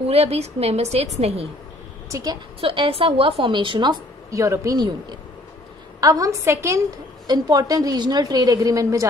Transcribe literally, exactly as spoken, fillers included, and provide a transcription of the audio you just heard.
पूरे अभी member states नहीं है, ठीक है। सो ऐसा हुआ formation of European union. अब हम second important regional trade agreement में।